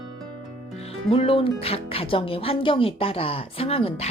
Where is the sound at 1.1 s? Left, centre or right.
Centre.